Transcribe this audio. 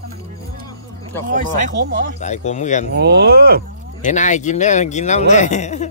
โอ้ย สายขมเหรอ สายขมเหมือนกัน โอ้ เห็นอ้ายกินเด้อ กินน้ำเด้อ